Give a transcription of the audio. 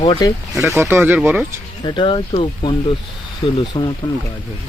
বটে। এটা কত হাজার বরজ? এটা হয়তো 1500-1600 মতন গাছ হবে।